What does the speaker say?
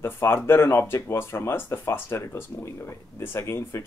The farther an object was from us, the faster it was moving away. This again fits